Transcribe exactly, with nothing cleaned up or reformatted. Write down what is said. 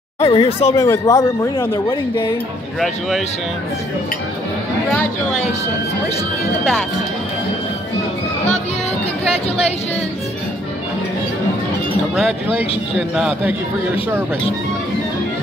All right, we're here celebrating with Robert and Marina on their wedding day. Congratulations. Congratulations. Wishing you the best. Love you. Congratulations. Congratulations, and uh, thank you for your service.